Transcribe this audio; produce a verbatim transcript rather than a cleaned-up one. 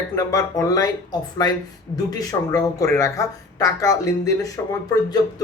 এক নম্বর, online offline দুটি সংগ্রহ করে রাখা, টাকা লেনদেনের সময় পর্যাপ্ত।